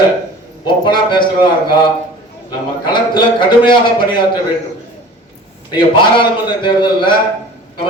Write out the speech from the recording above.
ஒப்பனா பேசுறதா இருந்தா நம்ம களத்துல கடுமையாக பணியாற்ற வேண்டும். நீங்க பாராளுமன்ற தேர்தலில் நம்ம